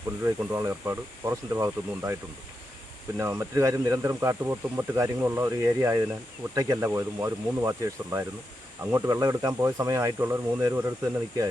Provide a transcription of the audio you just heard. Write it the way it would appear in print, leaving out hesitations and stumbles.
പുനലൂരായി കൊണ്ടുപോകാനുള്ള ഏർപ്പാട് ഫോറസ്റ്റിന്റെ ഭാഗത്തുനിന്നും ഉണ്ടായിട്ടുണ്ട്. പിന്നെ മറ്റൊരു കാര്യം, നിരന്തരം കാട്ടുപോത്തും മറ്റു കാര്യങ്ങളുള്ള ഒരു ഏരിയ ആയതിനാൽ ഒറ്റയ്ക്കല്ല പോയത്, ഒരു 3 വാച്ചേഴ്സ് ഉണ്ടായിരുന്നു. അങ്ങോട്ട് വെള്ളം എടുക്കാൻ പോയ സമയമായിട്ടുള്ളവർ 3 പേരും ഒരിടത്ത് തന്നെ നിൽക്കുക.